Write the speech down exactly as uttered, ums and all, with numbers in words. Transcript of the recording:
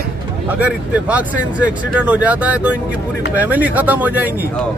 अगर इत्तेफाक से इनसे एक्सीडेंट हो जाता है तो इनकी पूरी फैमिली खत्म हो जाएंगी।